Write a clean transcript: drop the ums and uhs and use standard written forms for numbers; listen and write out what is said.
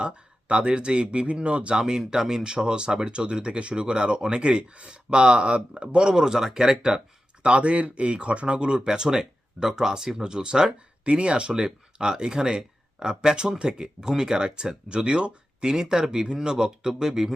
তাদের যে বিভিন্ন জামিন টামিন সহ সাবের চৌধুরী থেকে শুরু করে আরো অনেকেরই বা বড় বড় যারা ক্যারেক্টার, তাদের এই ঘটনাগুলোর পেছনে ডক্টর আসিফ নজরুল স্যার তিনি আসলে এখানে পেছন থেকে ভূমিকা রাখছেন। যদিও তিনি তার বিভিন্ন বক্তব্যে বিভিন্ন